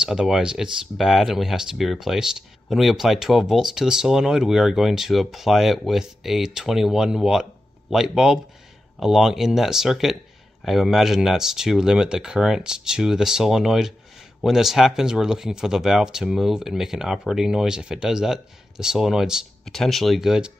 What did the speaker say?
Otherwise, it's bad and it has to be replaced. When we apply 12 volts to the solenoid, we are going to apply it with a 21 watt light bulb along in that circuit. I imagine that's to limit the current to the solenoid. When this happens, we're looking for the valve to move and make an operating noise. If it does that, the solenoid's potentially good.